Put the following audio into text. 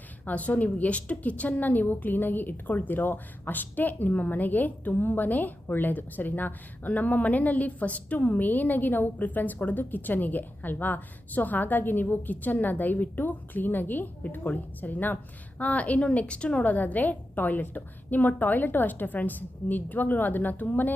So ನೀವು ಎಷ್ಟು ಕಿಚನ್ನ ನೀವು ಕ್ಲೀನಾಗಿ ಇಟ್ಕೊಳ್ತೀರೋ ಅಷ್ಟೇ ನಿಮ್ಮ ಮನೆಗೆ ತುಂಬಾ ಒಳ್ಳೆಯದು, ಸರಿನಾ? ನಮ್ಮ ಮನೆಯಲ್ಲಿ ಫಸ್ಟು ಮೇನಾಗಿ ನಾವು ಪ್ರಿಫರೆನ್ಸ್ ಕೊಡೋದು ಕಿಚನಿಗೆ ಅಲ್ವಾ? ಸೊ ಹಾಗಾಗಿ ನೀವು ಕಿಚನ್ನ ದಯವಿಟ್ಟು ಕ್ಲೀನಾಗಿ ಇಟ್ಕೊಳ್ಳಿ, ಸರಿನಾ? ಇನ್ನು ನೆಕ್ಸ್ಟ್ ನೋಡೋದಾದರೆ ಟಾಯ್ಲೆಟು. ನಿಮ್ಮ ಟಾಯ್ಲೆಟು ಅಷ್ಟೇ ಫ್ರೆಂಡ್ಸ್, ನಿಜವಾಗ್ಲೂ ಅದನ್ನು ತುಂಬಾ.